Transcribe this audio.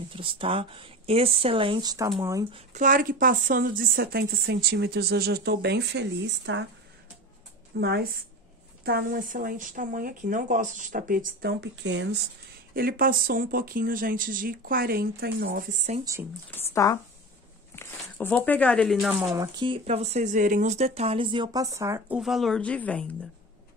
Tá? Excelente tamanho. Claro que passando de 70 centímetros eu já tô bem feliz, tá? Mas tá num excelente tamanho aqui. Não gosto de tapetes tão pequenos. Ele passou um pouquinho, gente, de 49 centímetros, tá? Eu vou pegar ele na mão aqui pra vocês verem os detalhes e eu passar o valor de venda.